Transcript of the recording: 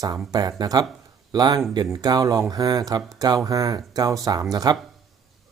38 นะครับ ล่างเด่น 9 รอง 5 ครับ 95 93 นะครับ